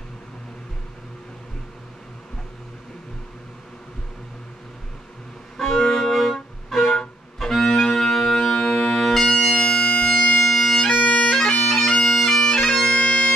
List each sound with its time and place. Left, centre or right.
5.6 s music: centre
8.9 s music: centre
9.7 s bagpipes: centre
10.4 s bagpipes: centre